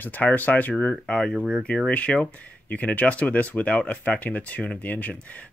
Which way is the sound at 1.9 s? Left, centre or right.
Left.